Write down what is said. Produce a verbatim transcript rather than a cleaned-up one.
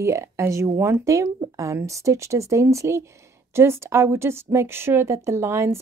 As you want them, um, stitched as densely. Just I would just make sure that the lines